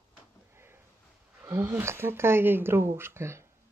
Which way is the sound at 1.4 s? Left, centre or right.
Right.